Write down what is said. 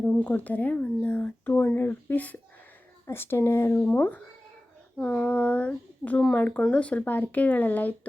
Room ಕೊಡ್ತಾರೆ. ಒಂದು 200 rupees ಅಷ್ಟೇ ರೂಮು. ರೂಮ್ ಮಾಡಿಕೊಂಡು ಸ್ವಲ್ಪ ಹರಕೆಗಳೆಲ್ಲ ಇತ್ತು.